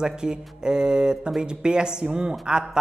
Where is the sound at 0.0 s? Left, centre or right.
Centre.